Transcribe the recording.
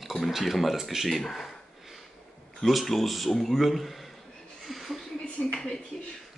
Ich kommentiere mal das Geschehen. Lustloses Umrühren. Ich gucke ein bisschen kritisch.